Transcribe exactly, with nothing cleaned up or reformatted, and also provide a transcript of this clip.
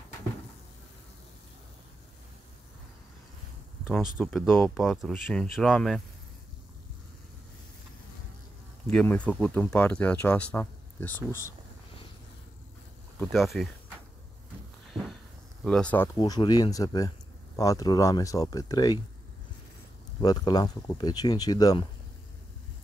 Tons pe două, patru, cinci rame. Ghemul e făcut în partea aceasta de sus. Putea fi lăsat cu ușurință pe patru rame sau pe trei. Văd că l-am făcut pe cinci, îi dăm.